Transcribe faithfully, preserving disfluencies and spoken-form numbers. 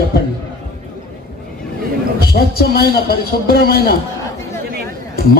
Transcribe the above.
చెప్పండి. స్వచ్ఛమైన, పరిశుభ్రమైన.